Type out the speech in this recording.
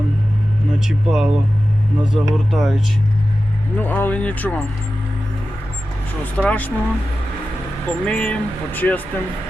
Начіпало на загортаючі. Ну, але нічого. Що страшного, помиємо, почистимо.